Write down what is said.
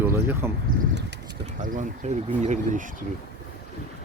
Olacak ama işte hayvan her gün yer değiştiriyor.